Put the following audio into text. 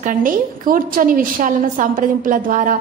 కూర్చొని విషయాలను సంప్రదింపుల ద్వారా.